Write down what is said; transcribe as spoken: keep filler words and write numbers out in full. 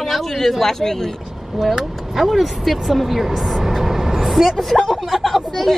I want you to just watch me eat. Well, I would have sipped some of yours. Sip some of my.